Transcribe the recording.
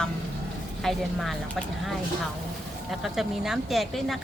ใครเดินมาเราก็จะให้เขา แล้วก็จะมีน้ำแจกด้วยนะ